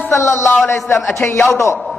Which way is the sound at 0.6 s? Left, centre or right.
Left.